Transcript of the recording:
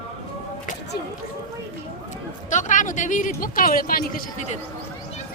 तो रानू त्या विहिरीत बघ कावळे पाणी कसे पितात.